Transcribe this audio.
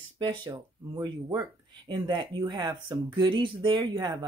Special where you work in that you have some goodies there. You have